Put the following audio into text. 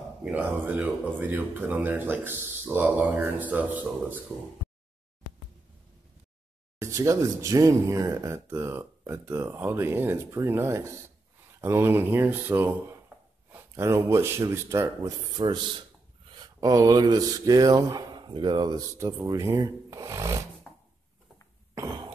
You know, I have a video put on there like a lot longer and stuff, so that's cool. Check out this gym here at the Holiday Inn. It's pretty nice. I'm the only one here, so I don't know what should we start with first. Oh, look at this scale. We got all this stuff over here.